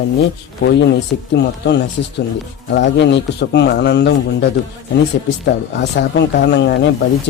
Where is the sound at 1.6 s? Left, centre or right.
Left.